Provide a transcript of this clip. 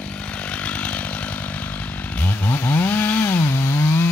(no speech)